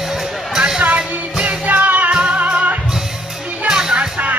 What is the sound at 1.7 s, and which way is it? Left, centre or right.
Music, right.